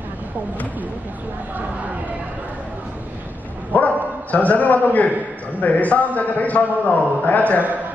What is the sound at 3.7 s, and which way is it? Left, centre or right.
A man's voice, left.